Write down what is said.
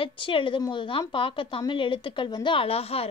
வச்சு எழுதும் போது தான் பார்க்க தமிழ் எழுத்துக்கள் வந்து அழகாக இருக்கும்.